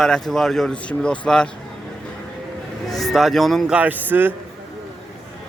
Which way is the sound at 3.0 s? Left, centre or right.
Centre.